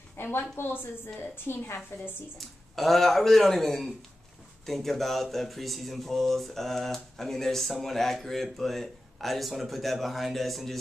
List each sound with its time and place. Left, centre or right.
0.2 s a woman's voice: left
1.5 s a woman's voice: left
2.3 s speech: centre